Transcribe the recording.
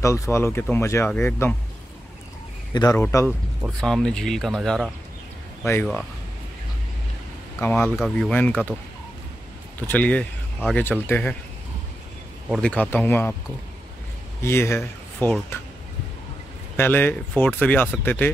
Hotels वालों के तो मज़े आ गए एकदम। इधर होटल और सामने झील का नज़ारा, भाई वाह, कमाल का व्यू है इनका तो। तो चलिए आगे चलते हैं और दिखाता हूँ मैं आपको। ये है फोर्ट। पहले फोर्ट से भी आ सकते थे।